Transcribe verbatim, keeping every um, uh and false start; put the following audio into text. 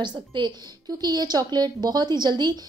कर सकते, क्योंकि ये चॉकलेट बहुत ही जल्दी।